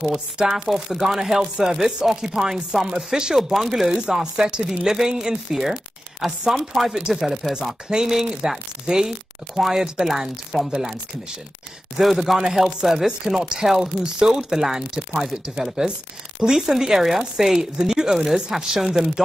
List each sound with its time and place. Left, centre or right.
0.1 s speech: centre
3.5 s speech: centre
4.0 s speech: centre
7.4 s speech: centre
7.9 s speech: centre
12.0 s speech: centre